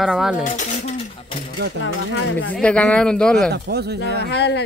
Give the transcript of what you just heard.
Ahora vale. Me hiciste ganar $1. La bajada.